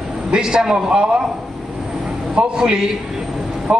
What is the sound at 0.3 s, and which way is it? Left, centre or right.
Speech, centre.